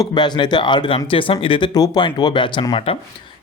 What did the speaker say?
బ్యాచ్ని అయితే already run చేసాం. ఇదైతే 2.0 బ్యాచ్ అనమాట.